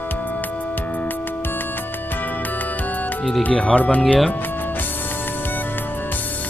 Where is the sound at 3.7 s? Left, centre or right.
Left.